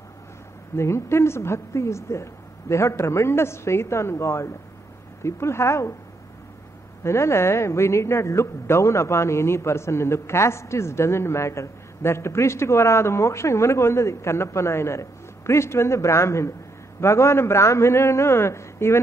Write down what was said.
The intense bhakti is there. They have tremendous faith on God. People have. அதனால we need not look down upon any person. இந்த caste is doesn't matter. That ப்ரீஸ்டுக்கு வராத மோட்சம் இவனுக்கு வந்தது. Kannappa Nayanar priest வந்து பிராமின், பகவான் பிராமின்னு இவன்.